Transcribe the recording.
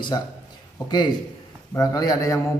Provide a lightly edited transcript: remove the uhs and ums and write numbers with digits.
Bisa. Oke, barangkali ada yang mau.